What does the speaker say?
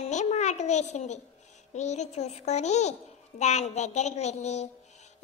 మాటు వేసింది. వీలు చూసుకొని దాని దగ్గరికి వెళ్ళి.